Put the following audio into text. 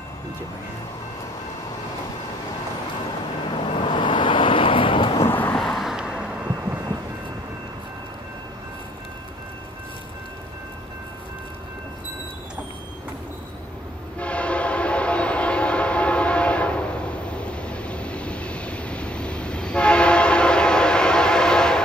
Japan.